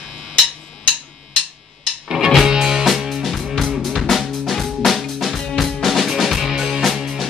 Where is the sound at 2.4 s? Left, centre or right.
Centre.